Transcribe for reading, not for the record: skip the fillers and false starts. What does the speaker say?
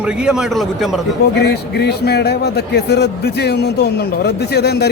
മൃഗീയമായിട്ടുള്ള കുറ്റം പറഞ്ഞത്. ഇപ്പോൾ ഗ്രീഷ്മയുടെ വധക്കേസ് റദ്ദ് ചെയ്യുമെന്ന് തോന്നുന്നുണ്ടോ? റദ്ദ് ചെയ്താൽ എന്തായിരിക്കും?